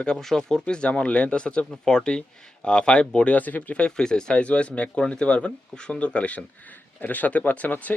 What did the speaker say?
কাপড় সহ 4 পিস। জামার লেন্থ আছে হচ্ছে আপনার 45, বডি আছে 55, free size, size wise make করে নিতে পারবেন। খুব সুন্দর কালেকশন। এটার সাথে পাচ্ছেন হচ্ছে।